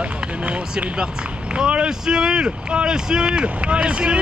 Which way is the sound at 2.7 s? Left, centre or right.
Right.